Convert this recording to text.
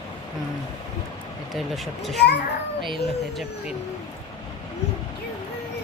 এটা হলো সবচেয়ে সুন্দর। এই হলো হেজাব পিন।